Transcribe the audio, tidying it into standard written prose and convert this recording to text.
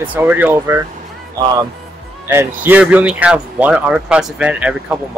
It's already over. And here we only have one autocross event every couple